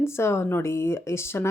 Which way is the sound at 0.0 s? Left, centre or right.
Left.